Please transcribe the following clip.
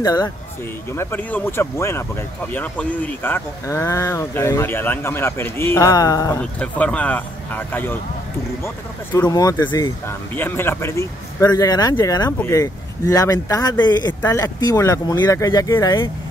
¿Verdad? Sí, yo me he perdido muchas buenas porque todavía no he podido ir a Icaco. Ah, ok. La de María Langa me la perdí. Ah. Cuando ustedes fueron a Cayo Turumote, creo que sí. Turumote, sí. También me la perdí. Pero llegarán, llegarán, porque la ventaja de estar activo en la comunidad kayakera es